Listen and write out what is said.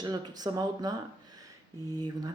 Тут сама одна, і вона.